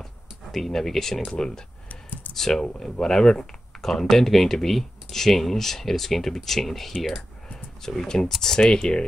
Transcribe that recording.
the navigation included. So whatever content going to be changed, it is going to be changed here. So we can say here.